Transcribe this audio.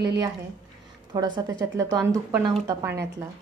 आहे. थोडासा त्याच्यातला तो अंधुकपणा होता पाण्यातला.